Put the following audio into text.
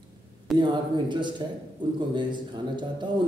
जिन्हें आर्ट में इंटरेस्ट है उनको मैं सिखाना चाहता हूँ।